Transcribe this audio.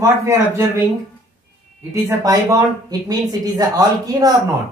What we are observing, it is a pi bond, it means it is an alkene or not?